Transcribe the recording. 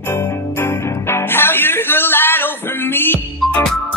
How you're the light over me.